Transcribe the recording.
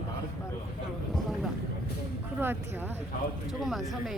마르코 성당. 크로아티아 조그만 섬에.